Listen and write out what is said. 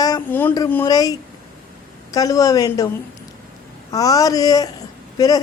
3 முறை கழுவ வேண்டும். 6. பிறகு.